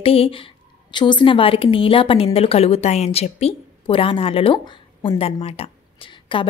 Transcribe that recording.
అయితే చూసిన వారికి నీలాప నిందలు కలుగుతాయని చెప్పి పురాణాలలో ఉందన్నమాట. కాబట్టి.